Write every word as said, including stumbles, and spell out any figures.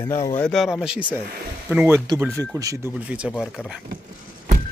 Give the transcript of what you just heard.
هنا، وهذا راه ماشي سهل. بنوات double V، كلشي double V تبارك الرحمن.